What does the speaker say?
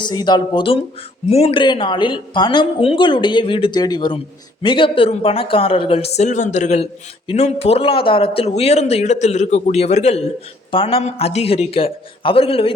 செய்தால் போதும், 3 நாளில் பணம் உங்களுடைய வீடு தேடி வரும். மிக பெரும் பணக்காரர்கள், செல்வந்தர்கள், இன்னும் பொருளாதாரத்தில் உயர்ந்த இடத்தில் இருக்கக்கூடியவர்கள் பணம் அதிகரிக்க அவர்கள்.